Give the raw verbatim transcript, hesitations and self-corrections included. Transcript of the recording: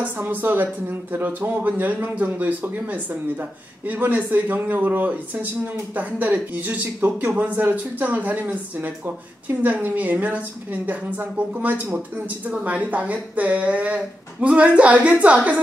사무소와 같은 형태로 종업원 열 명 정도의 소규모였습니다. 일본에서의 경력으로 이천십육 년부터 한 달에 이 주씩 도쿄 본사로 출장을 다니면서 지냈고 팀장님이 예민하신 편인데 항상 꼼꼼하지 못하는 지적을 많이 당했대. 무슨 말인지 알겠죠? 아까 전에.